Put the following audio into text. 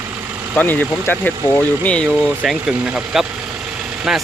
ตอนนี้ที่ผมจัดเฮ็ดโปรอยู่มีอยู่แสงกึ่งนะครับกับ หน้า